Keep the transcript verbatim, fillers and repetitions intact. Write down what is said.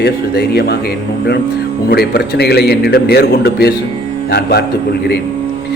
பேசு தைரியமாக. என்னுடன் உன்னுடைய பிரச்சனைகளை என்னிடம் நேர்கொண்டு பேசு, நான் பார்த்துக் கொள்கிறேன்.